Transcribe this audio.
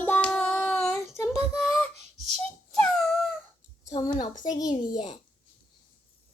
삼바가 시작! 점을 없애기 위해.